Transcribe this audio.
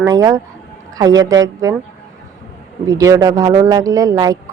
বানাইয়া খাইয়া দেখবেন। ভিডিওটা ভালো লাগলে লাইক।